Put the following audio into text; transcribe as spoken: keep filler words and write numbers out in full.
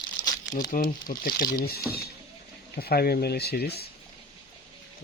নতুন প্রত্যেকটা জিনিস, five M L এর সিরিজ।